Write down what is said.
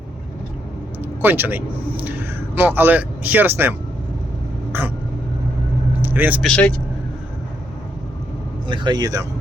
Кончений. Ну, але хер з ним. Він спішить. Нехай їде.